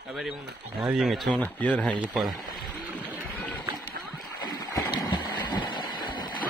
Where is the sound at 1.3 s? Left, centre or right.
Centre.